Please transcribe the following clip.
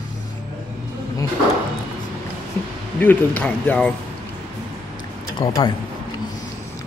ยืดจนขาดยาว ขออภัย